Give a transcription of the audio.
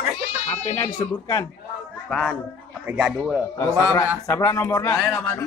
HP-nya disebutkan. Bukan, HP jadul. Sabaraha nomorna?